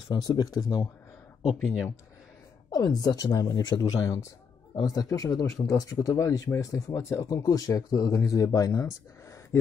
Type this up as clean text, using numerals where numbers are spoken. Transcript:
Swoją subiektywną opinię. A więc zaczynajmy, nie przedłużając. A więc tak, pierwszą wiadomość, którą teraz przygotowaliśmy, jest to informacja o konkursie, który organizuje Binance.